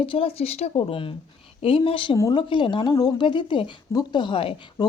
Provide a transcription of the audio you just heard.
চলার চেষ্টা করুন। এই মাসে মূলো খেলে নানা রোগ ব্যাধিতে ভুগতে হয়। রোগ।